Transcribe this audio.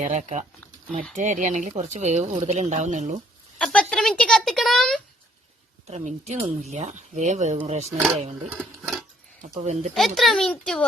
തയ്യാറാക്കാം. മറ്റേ അരിയാണെങ്കിൽ കുറച്ച് വേവ് കൂടുതൽ ഉണ്ടാവുന്നുള്ളൂ. അപ്പൊ എത്ര മിനിറ്റ് കത്തിക്കണം? എത്ര മിനിറ്റ് ഒന്നുമില്ല, വേവ് വേവും റേഷൻ അരി ആയതുകൊണ്ട്. അപ്പൊ വെന്തിട്ട് എത്ര മിനിറ്റ്?